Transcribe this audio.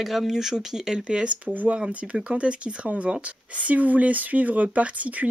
Instagram Shopee LPS pour voir un petit peu quand est-ce qu'il sera en vente. Si vous voulez suivre particulièrement